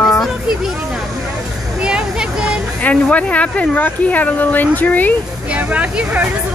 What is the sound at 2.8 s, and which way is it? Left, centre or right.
Speech, centre.